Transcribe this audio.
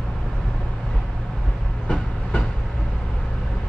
(no speech)